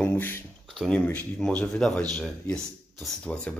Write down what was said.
Komuś, kto nie myśli, może wydawać, że jest to sytuacja.